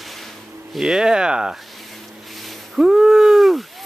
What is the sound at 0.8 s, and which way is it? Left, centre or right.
Speech, centre.